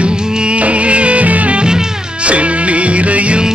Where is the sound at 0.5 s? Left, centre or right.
Right.